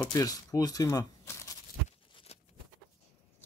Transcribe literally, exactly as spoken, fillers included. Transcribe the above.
Papir s uputstvima.